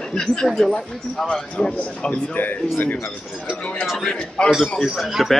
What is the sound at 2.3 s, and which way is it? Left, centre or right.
Speech, left.